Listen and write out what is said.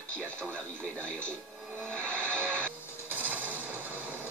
Qui attend l'arrivée d'un héros.